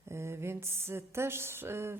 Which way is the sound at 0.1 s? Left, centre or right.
Right.